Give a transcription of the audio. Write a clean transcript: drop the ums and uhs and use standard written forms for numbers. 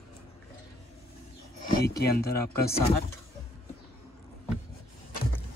एक ही अंदर आपका 7।